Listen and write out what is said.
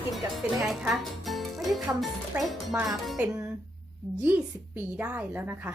กินกับเป็นไงคะ ไม่ได้ทำสเต็กมาเป็น 20 ปีได้แล้วนะคะ